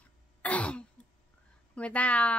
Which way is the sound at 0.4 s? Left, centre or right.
Left.